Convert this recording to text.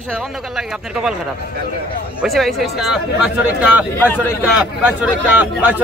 অন্ধকার লাগে, আপনার কপাল খারাপ। হইছে ভাই, হইছে, হইছে। 500 টাকা, 500 টাকা, 500 টাকা, 500।